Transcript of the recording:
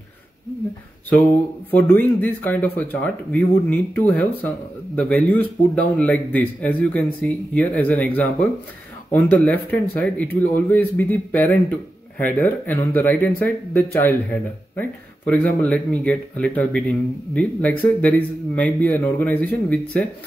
So for doing this kind of a chart, we would need to have the values put down like this. As you can see here as an example, on the left hand side, it will always be the parent header, and on the right hand side, the child header, right? For example, let me get a little bit in deep. Like say there is maybe an organization which say